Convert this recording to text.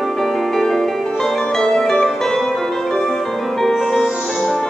(no speech)